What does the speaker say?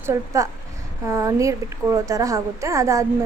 ಸ್ವಲ್ಪ ನೀರು ಬಿಟ್ಕೊಳ್ಳೋ ಥರ ಆಗುತ್ತೆ. ಅದಾದಮೇಲೆ.